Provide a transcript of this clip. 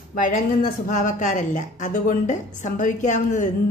വഴങ്ങുന്ന സ്വഭാവക്കാരല്ല. അതുകൊണ്ട് സംഭവിക്കാവുന്നത്.